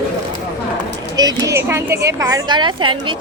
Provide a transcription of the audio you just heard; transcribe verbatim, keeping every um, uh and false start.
এই যে এখান থেকে বার্গার আর স্যান্ডউইচ।